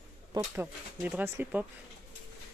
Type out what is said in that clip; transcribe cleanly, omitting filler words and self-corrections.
Pop, les bracelets pop.